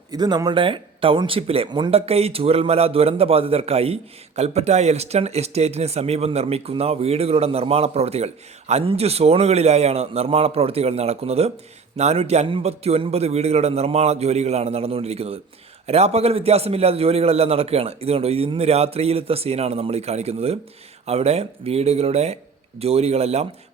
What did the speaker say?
ഇത് നമ്മുടെ ടൗൺഷിപ്പിലെ മുണ്ടക്കൈ ചൂരൽമല ദുരന്ത ബാധിതർക്കായി കൽപ്പറ്റ എൽസ്റ്റൺ എസ്റ്റേറ്റിന് സമീപം നിർമ്മിക്കുന്ന വീടുകളുടെ നിർമ്മാണ പ്രവൃത്തികൾ 5 സോണുകളിലായാണ് നിർമ്മാണ പ്രവൃത്തികൾ നടക്കുന്നത്. 459 വീടുകളുടെ നിർമ്മാണ ജോലികളാണ് നടന്നുകൊണ്ടിരിക്കുന്നത്. രാപ്പകൽ വ്യത്യാസമില്ലാതെ ജോലികളെല്ലാം നടക്കുകയാണ്. ഇത് കണ്ടോ, ഇത് ഇന്ന് രാത്രിയിലത്തെ സീനാണ് നമ്മൾ ഈ കാണിക്കുന്നത്. അവിടെ വീടുകളുടെ ജോലികളെല്ലാം.